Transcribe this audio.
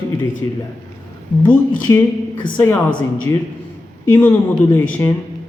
Üretirler. Bu iki kısa yağ zincir immunomodulation.